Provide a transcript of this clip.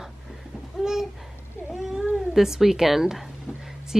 This weekend. So